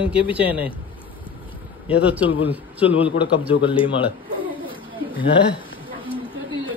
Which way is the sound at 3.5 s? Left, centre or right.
Centre.